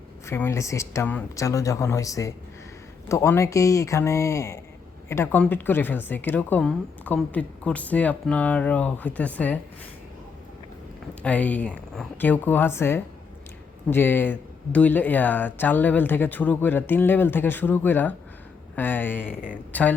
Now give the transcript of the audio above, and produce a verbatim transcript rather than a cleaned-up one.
Family system চালু যখন হয়েছে, তো অনেকেই এখানে এটা কমপ্লিট করে ফেলছে। কীরকম কমপ্লিট করছে আপনার হইতেছে, এই কেউ কেউ আছে যে দুই চার লেভেল থেকে শুরু কইরা, তিন লেভেল থেকে শুরু কইরা এই ছয়।